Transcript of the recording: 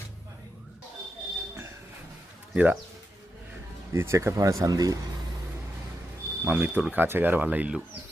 ఇలా ఇది చక్రపాణి సంధి, మా మిత్రుడు కాచగారు వాళ్ళ ఇల్లు.